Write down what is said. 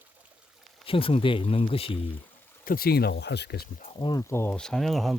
형성되어 있는 것이 특징이라고 할 수 있겠습니다. 오늘 또 산행을 한.